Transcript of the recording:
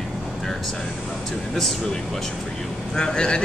They're excited about too. And this is really a question for you. I